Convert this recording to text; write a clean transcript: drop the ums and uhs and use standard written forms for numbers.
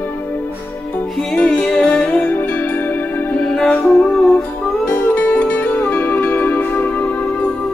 Yeah, no.